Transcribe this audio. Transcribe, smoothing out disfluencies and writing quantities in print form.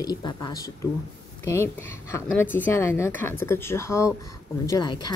180度。OK，好，那么接下来呢，看这个之后，我们就来看。